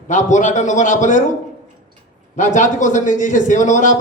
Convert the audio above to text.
నా పోరాటం ఎవరు ఆపలేరు, నా జాతి కోసం నేను చేసే సేవలు ఎవరు.